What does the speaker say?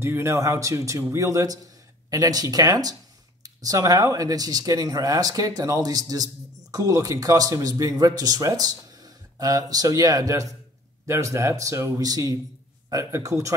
Do you know how to wield it? And then she can't somehow, and then she's getting her ass kicked, and all this cool looking costume is being ripped to shreds. So yeah, there's that. So we see a cool